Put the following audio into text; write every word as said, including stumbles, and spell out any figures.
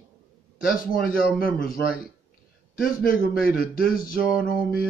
That's one of y'all members, right? This nigga made a diss joint on me.